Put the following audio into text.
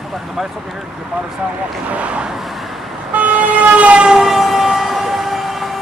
Come back to the bicycle here. You can buy the sidewalk.